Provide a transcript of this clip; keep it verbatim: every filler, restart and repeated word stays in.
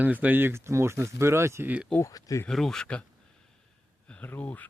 Не знаю, як можна збирати. І, ух ти, грушка. Грушка.